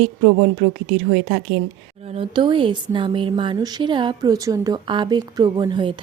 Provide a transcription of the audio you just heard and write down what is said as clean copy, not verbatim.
প্রবণ প্রকৃতির হয়ে থাকেন। সাধারণত এস নামের মানুষেরা প্রচণ্ড আবেগপ্রবণ হয়ে।